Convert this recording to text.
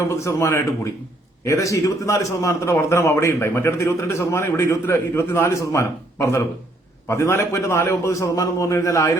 9% കൂടി. ഏകദേശം 24% വർധനവ് അവിടെ ഉണ്ടായി. മറ്റിടത്ത് 22%, ഇവിടെ 24% വർധനവ്. 14.49% എന്ന് പറഞ്ഞു കഴിഞ്ഞാൽ 1000.